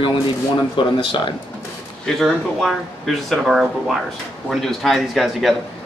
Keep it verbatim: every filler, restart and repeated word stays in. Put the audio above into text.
We only need one input on this side. Here's our input wire, here's a set of our output wires. What we're gonna do is tie these guys together.